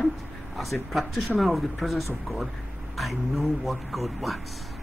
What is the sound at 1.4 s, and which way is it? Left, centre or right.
Speech, centre.